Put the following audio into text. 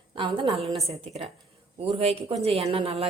நான் வந்து நல்லெண்ணெய் சேர்த்திக்கிறேன். ஊறுகாய்க்கு கொஞ்சம் எண்ணெய் நல்லா.